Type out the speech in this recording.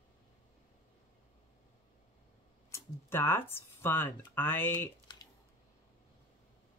That's fun. I